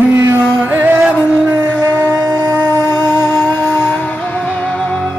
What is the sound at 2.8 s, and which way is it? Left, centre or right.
Music, left.